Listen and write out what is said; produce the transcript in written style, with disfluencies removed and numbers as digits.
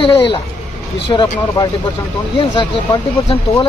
ಇಲ್ಲ. ಈಶ್ವರಪ್ಪನವ್ರು 40% ತೊಗೊಂಡು ಏನು ಸಾಕು? 40% ತೊಗೊಲ.